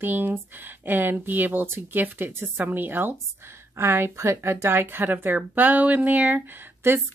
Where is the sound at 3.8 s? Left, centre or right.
Right.